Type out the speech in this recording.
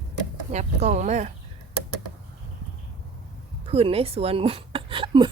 หยับกล้องมา พื้นในสวน